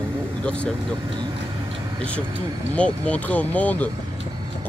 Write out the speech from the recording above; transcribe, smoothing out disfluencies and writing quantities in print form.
Ils doivent servir leur pays et surtout montrer au monde.